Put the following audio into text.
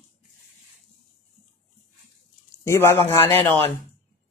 นี่วัดบางคลานแน่นอน